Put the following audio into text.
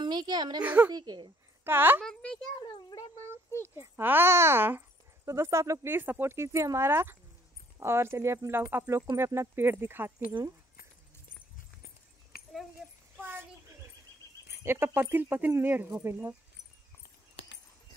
Mummy के, हमरे मौसी के। का? मम्मी के और हमरे मौसी के। हाँ तो दोस्तों आप लोग प्लीज़ सपोर्ट कीजिए हमारा। और चलिए आप लोग को मैं अपना पेड़ दिखाती हूँ। एक तो पतिल पतिल मेड़ हो गई है।